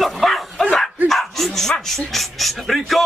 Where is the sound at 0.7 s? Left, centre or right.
Centre.